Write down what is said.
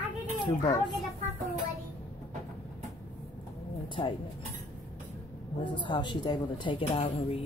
through both. And tighten it. This is how she's able to take it out and reuse.